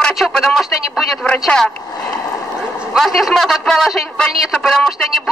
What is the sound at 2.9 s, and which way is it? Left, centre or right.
A man's voice, centre.